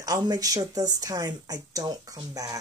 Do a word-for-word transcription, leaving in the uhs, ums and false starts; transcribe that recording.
I'll make sure this time I don't come back.